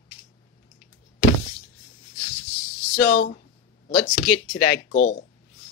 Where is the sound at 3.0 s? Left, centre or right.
Left.